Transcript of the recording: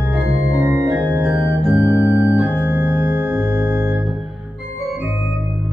(no speech)